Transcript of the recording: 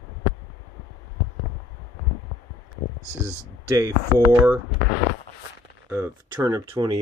This is day 4 of Turnip 20.